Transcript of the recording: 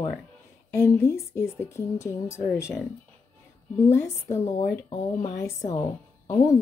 And this is the King James Version. Bless the Lord, O my soul. O